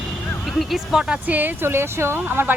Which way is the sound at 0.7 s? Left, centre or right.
Centre.